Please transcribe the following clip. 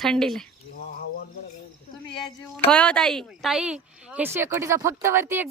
थंडीला. तुम्ही या जेवून. होय हो ताई, ताई, हे शेकोटीचा फक्त वरती एक.